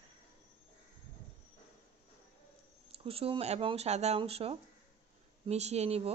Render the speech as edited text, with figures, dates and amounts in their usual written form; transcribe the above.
কুসুম এবং সাদা অংশ মিশিয়ে নিব।